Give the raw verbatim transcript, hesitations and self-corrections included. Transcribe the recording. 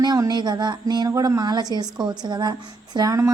ఉన్నాయి కదా, నేను కూడా మాల చేసుకోవచ్చు కదా, శ్రావణ.